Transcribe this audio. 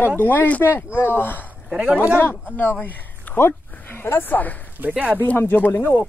रख दूंगा यहीं पे। करेगा ना भाई। उठ। खड़ा साले। बेटे अभी हम जो बोलेंगे वो।